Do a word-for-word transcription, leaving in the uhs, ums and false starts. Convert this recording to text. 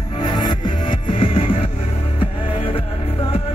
สิ่งที่คุณได้รับตอน